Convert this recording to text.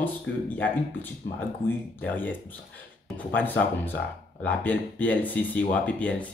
Pense qu'il y a une petite magouille derrière tout ça. Il ne faut pas dire ça comme ça. La PLCC ou APPLC.